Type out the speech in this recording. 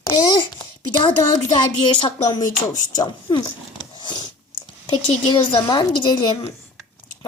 Bir daha daha güzel bir yere saklanmaya çalışacağım. Peki gel o zaman gidelim.